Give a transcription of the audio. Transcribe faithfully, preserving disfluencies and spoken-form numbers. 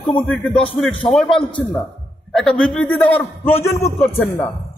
মুখ্যমন্ত্রীকে দশ মিনিট সময় পাচ্ছেন না, একটা বিবৃতি দেওয়ার প্রয়োজন বোধ করছেন না।